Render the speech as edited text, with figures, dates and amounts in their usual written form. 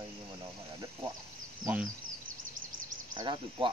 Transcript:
Nhưng mà nó gọi là đất quặng. Ừ. Khai thác từ quặng.